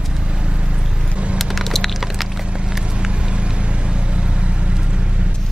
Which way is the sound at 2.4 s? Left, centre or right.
Right.